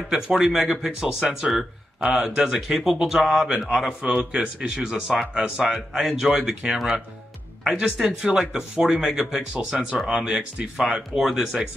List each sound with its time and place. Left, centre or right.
0.1 s speech: centre
4.2 s speech: centre